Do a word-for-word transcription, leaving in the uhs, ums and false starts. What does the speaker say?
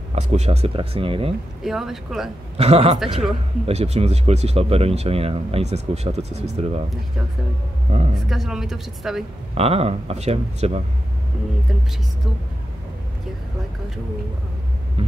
A zkoušela jsi praxi někdy? Jo, ve škole. To stačilo. Takže přímo ze školy jsi šla úplně do něčeho jiného a nic nezkoušela to, co jsi vystudovala. Nechtěla se mi. Ah. Zkazilo mi to představy. A, a v čem třeba? Ten přístup těch lékařů a...